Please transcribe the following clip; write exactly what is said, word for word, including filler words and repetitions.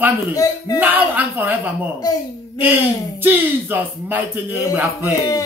Family, Amen. Now and forevermore. Amen. In Jesus' mighty name we are praying.